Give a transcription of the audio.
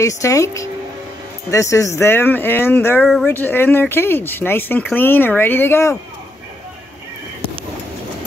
Tank. This is them in their cage, nice and clean and ready to go.